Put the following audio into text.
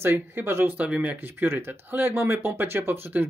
Chyba że ustawimy jakiś priorytet. Ale jak mamy pompę ciepła przy tym